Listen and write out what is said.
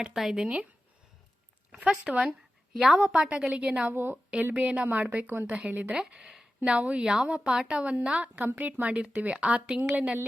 ಮಾಡ್ತಾ ಇದ್ದೀನಿ. First one, ಯಾವ ಪಾಠಗಳಿಗೆ ನಾವು LBAನ ಮಾಡಬೇಕು ಅಂತ ಹೇಳಿದರೆ, ನಾವು ಯಾವ ಪಾಠವನ್ನು ಕಂಪ್ಲೀಟ್ ಮಾಡಿರ್ತೀವಿ ಆ ತಿಂಗಳಿನಲ್ಲಿ.